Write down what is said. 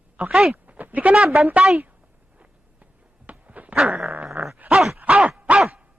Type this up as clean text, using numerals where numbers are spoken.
Okay, di ka na, bantay.